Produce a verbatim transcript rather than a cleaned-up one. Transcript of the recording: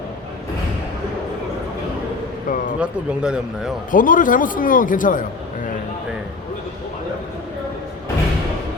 어, 누가 또 명단에 없나요? 번호를 잘못 쓰는 건 괜찮아요. 예. 네.